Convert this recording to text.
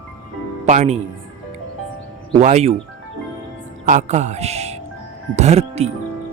पाणी, वायू, आकाश, धरती.